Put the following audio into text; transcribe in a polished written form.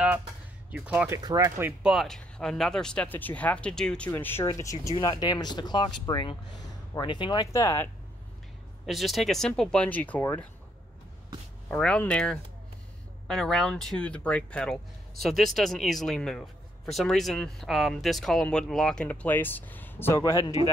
Up, you clock it correctly, but another step that you have to do to ensure that you do not damage the clock spring or anything like that is just take a simple bungee cord around there and around to the brake pedal so this doesn't easily move. For some reason, this column wouldn't lock into place, so go ahead and do that.